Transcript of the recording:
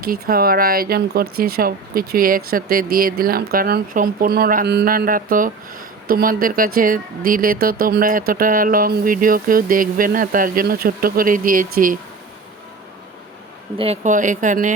কি খাওয়ার আয়োজন করছি সব কিছু একসাথে দিয়ে দিলাম, কারণ সম্পূর্ণ রান্নাটা তো তোমাদের কাছে দিলে তো তোমরা এতটা লং ভিডিও কেউ দেখবে না, তার জন্য ছোট্ট করে দিয়েছি। দেখো এখানে।